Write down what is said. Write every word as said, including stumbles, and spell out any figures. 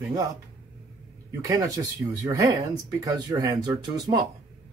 Up, you cannot just use your hands because your hands are too small.